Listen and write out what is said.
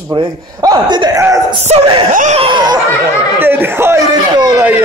Buraya. Ah dede, sobe! Ah! Dedi, hayret bir olay.